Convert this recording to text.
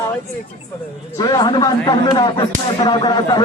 जय हनुमान तन्मीना कुस्ती सराव करायचा.